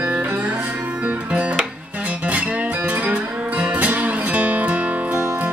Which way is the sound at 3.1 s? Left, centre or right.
Right.